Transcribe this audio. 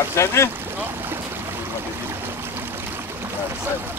Arseny? No. Kurwa, debil.